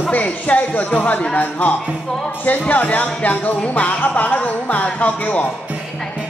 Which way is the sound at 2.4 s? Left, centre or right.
Left.